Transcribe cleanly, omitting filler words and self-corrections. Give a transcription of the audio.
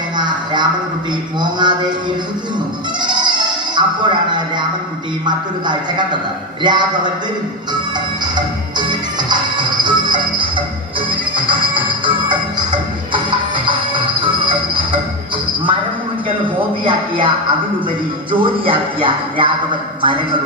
തേങ്ങ രാമൻകുട്ടി മോങ്ങാതെ ഇരുന്ന് തിന്നു. അപ്പോഴാണ് രാമൻകുട്ടി മറ്റൊരു കാഴ്ച കണ്ടത്. രാഘവൻ വരുന്നു. മരം മുറിക്കൽ ഹോബിയാക്കിയ, അതിലുപരി ജോലിയാക്കിയ രാഘവൻ മരങ്ങൾ.